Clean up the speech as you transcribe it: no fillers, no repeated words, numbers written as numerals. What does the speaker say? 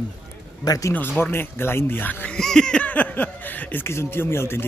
Bertín Osborne de la India. Es que es un tío muy auténtico.